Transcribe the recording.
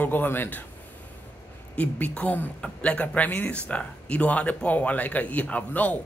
Government. He become like a prime minister. He don't have the power like he have now.